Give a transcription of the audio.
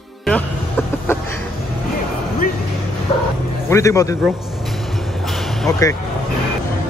What do you think about this, bro? Okay.